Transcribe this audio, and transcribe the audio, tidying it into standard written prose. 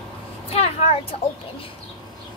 It's kind of hard to open.